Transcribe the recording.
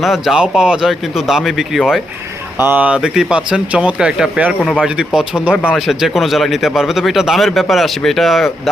না, যাও পাওয়া যায় কিন্তু দামে বিক্রি হয়। দেখতেই পাচ্ছেন চমৎকার একটা পেয়ার, কোনো ভাই যদি পছন্দ হয় বাংলাদেশের যে কোনো জেলায় নিতে পারবে। তবে এটা দামের ব্যাপারে আসবে, এটা।